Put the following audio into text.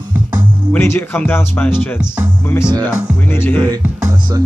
We need you to come down, Spanish Dreads. We're missing you. We need you here.